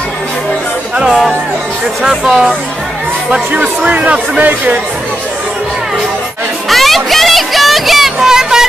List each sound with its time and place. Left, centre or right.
0.9 s speech: centre
3.6 s speech: right
6.7 s a sound: centre